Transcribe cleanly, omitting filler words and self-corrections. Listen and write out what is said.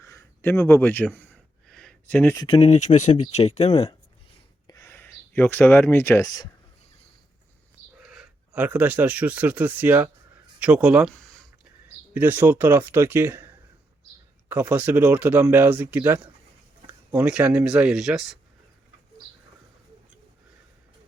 Değil mi babacığım? Senin sütünün içmesi bitecek değil mi? Yoksa vermeyeceğiz. Arkadaşlar şu sırtı siyah çok olan, bir de sol taraftaki kafası böyle ortadan beyazlık giden, onu kendimize ayıracağız.